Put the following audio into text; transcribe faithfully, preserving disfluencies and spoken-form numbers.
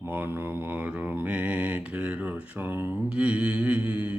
মন মোর মেঘের সঙ্গী।